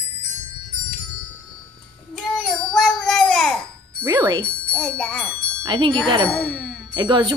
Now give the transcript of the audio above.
Really? I think you got to. It goes.